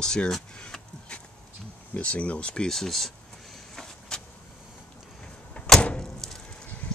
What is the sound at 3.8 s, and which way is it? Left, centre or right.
Vehicle, centre.